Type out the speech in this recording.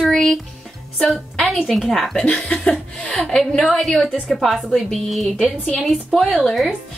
So anything can happen. I have no idea what this could possibly be. Didn't see any spoilers.